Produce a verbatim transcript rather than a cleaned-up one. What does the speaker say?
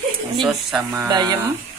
Usus sama Bayam.